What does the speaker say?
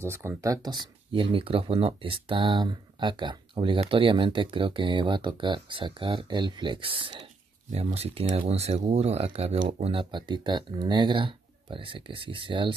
Dos contactos y el micrófono está acá. Obligatoriamente creo que me va a tocar sacar el flex. Veamos si tiene algún seguro. Acá veo una patita negra. Parece que sí se alza.